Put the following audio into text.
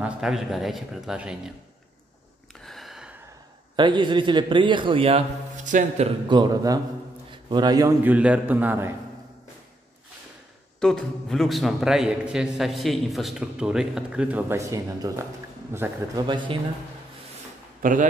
Нас также горячее предложение. Дорогие зрители, приехал я в центр города, в район Гюллер-Пынары. Тут в люксовом проекте со всей инфраструктурой открытого бассейна до закрытого бассейна.